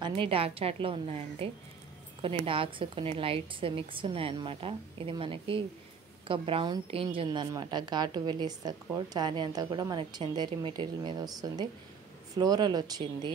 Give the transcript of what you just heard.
అన్ని డార్క్ చార్ట్లో ఉన్నాయండి. కొన్ని డార్క్స్, కొన్ని లైట్స్ మిక్స్ ఉన్నాయన్నమాట. ఇది మనకి ఒక బ్రౌన్ టింజ్ ఉందన్నమాట. ఘాటు వెలిస్తా కోడ్. శారీ అంతా కూడా మనకి చందేరి మెటీరియల్ మీద వస్తుంది. ఫ్లోరల్ వచ్చింది.